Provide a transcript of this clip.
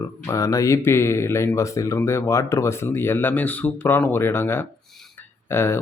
ஆனால் EB line வசதியிலிருந்து water வசதியிலேருந்து எல்லாமே சூப்பரான ஒரு இடங்க.